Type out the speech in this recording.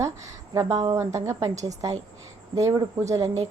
ప్రభావవంతంగా పనిచేస్తాయి. దేవుడి పూజలన్నీ.